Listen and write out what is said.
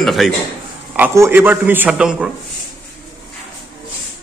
নাথাকিব। আকৌ এইবাৰ তুমি শ্বাটডাউন কৰা।